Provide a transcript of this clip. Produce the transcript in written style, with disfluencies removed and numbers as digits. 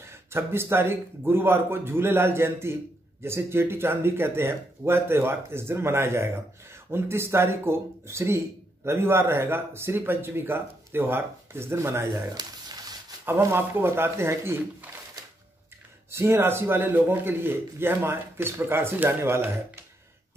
26 तारीख गुरुवार को झूलेलाल जयंती, जिसे चेटी चांद भी कहते हैं, वह त्यौहार इस दिन मनाया जाएगा। 29 तारीख को श्री रविवार रहेगा, श्री पंचमी का त्यौहार इस दिन मनाया जाएगा। अब हम आपको बताते हैं कि सिंह राशि वाले लोगों के लिए यह माह किस प्रकार से जाने वाला है।